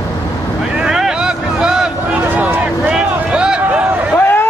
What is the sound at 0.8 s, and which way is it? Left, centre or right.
Vehicle, centre.